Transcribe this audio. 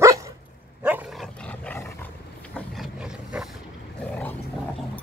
(no speech)